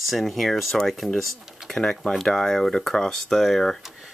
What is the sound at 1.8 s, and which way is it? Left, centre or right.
Speech, left.